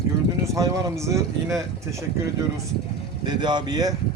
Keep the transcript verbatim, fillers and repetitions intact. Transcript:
Gördüğünüz hayvanımızı yine teşekkür ediyoruz Dede abiye.